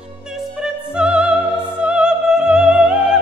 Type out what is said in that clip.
Disprezzar.